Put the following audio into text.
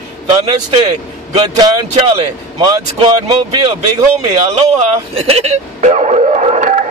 Thunderstick, Good Time Charlie, Mod Squad Mobile, big homie, aloha.